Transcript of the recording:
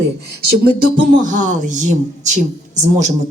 Щоб ми допомагали їм, чим зможемо.